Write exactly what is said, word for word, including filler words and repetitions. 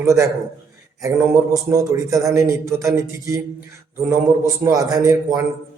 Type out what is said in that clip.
দেখো। এক নম্বর প্রশ্ন, তড়িতাধানের নিত্যতা নীতি কি? দু নম্বর প্রশ্ন, আধানের কোয়ান।